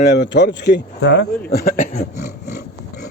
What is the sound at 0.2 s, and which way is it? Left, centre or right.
Speech, left.